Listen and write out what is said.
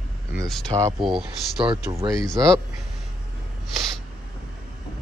And this top will start to raise up.